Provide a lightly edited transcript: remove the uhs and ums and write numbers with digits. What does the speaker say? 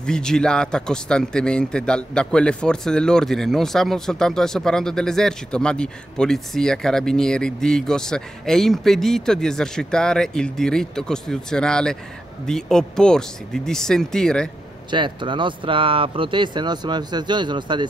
Vigilata costantemente da quelle forze dell'ordine. Non stiamo soltanto adesso parlando dell'esercito, ma di polizia, carabinieri, Digos. È impedito di esercitare il diritto costituzionale di opporsi, di dissentire? Certo, la nostra protesta e le nostre manifestazioni sono state